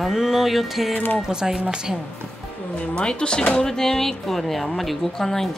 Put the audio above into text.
何の予定もございません。もうね、毎年ゴールデンウィークはね、あんまり動かないん。